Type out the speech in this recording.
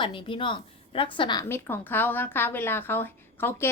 นี่พี่น้องลักษณะเม็ดของเขานะคะ เวลาเขาแก่